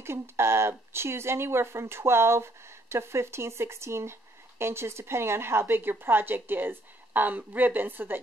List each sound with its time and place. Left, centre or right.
0.0 s speech: right